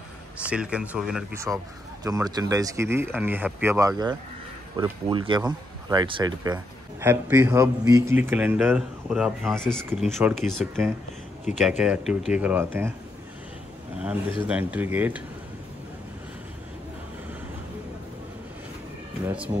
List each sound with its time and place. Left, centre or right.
0.4 s speech: centre
11.5 s speech: left
11.8 s speech: centre
14.5 s speech: centre
19.2 s speech: centre